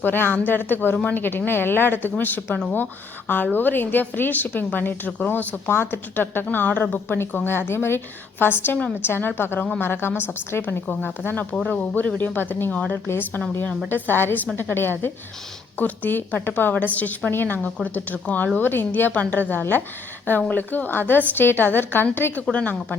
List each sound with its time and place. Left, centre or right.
0.0 s a woman's voice: left